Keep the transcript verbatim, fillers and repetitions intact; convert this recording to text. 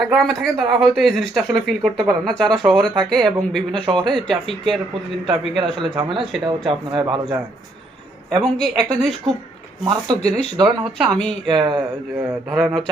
গ্রামে থাকে তারা হয়তো এই জিনিসটা আসলে ফিল করতে পারে না। যারা শহরে থাকে এবং বিভিন্ন শহরে ট্রাফিকের, প্রতিদিন ট্রাফিকের আসলে ঝামেলা, সেটা হচ্ছে আপনারা ভালো জানেন। এবং কি একটা জিনিস খুব মারাত্মক জিনিস, ধরেন হচ্ছে আমি আহ, আহ, ধরেন হচ্ছে।